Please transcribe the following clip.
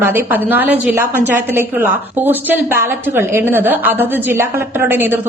കൂടാതെ 14 ജില്ലാ പഞ്ചായത്തിലേക്കുള്ള പോസ്റ്റൽ ബാലറ്റുകൾ എണ്ണുന്നത് അതത് ജില്ലാ കളക്ടറുടെ നേതൃത്വത്തിൽ.